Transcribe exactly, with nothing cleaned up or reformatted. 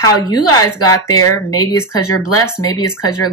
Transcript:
How you guys got there, maybe it's 'cause you're blessed. Maybe it's 'cause you're